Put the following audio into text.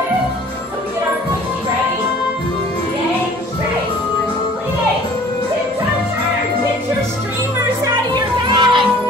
So we get our quickie ready. Plie, straight, plie, tiptoe turn. Get your streamers out of your bag.